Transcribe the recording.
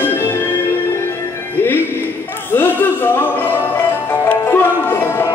停，十只手，双手。